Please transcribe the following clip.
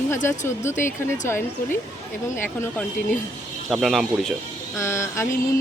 2014-তে এখানে জয়েন করি এবং এখনও কন্টিনিউ। আপনার নাম পরিচয়? আমি।